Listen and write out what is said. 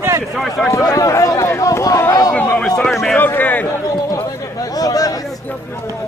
Sorry. That was a moment. Sorry, man. Okay.